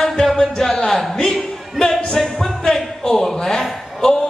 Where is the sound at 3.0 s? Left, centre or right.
Centre.